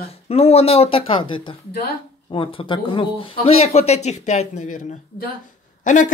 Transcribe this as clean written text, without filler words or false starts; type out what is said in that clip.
Ну, вона отака где-то. Да? Вот так, ну, як от этих 5, наверное. Да. Она.